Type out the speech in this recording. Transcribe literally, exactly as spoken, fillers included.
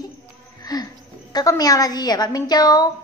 Cái con mèo là gì hả bạn Minh Châu?